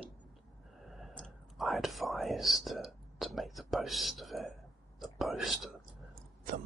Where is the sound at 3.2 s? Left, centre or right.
Centre.